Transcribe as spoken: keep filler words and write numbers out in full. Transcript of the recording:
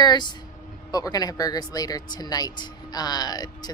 But we're gonna have burgers later tonight uh, to